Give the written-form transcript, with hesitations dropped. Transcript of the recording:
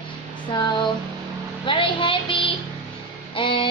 So very happy and.